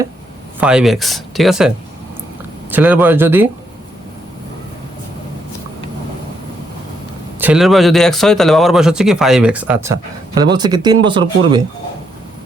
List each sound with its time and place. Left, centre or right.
0.6 s a man's voice: centre
7.3 s a man's voice: centre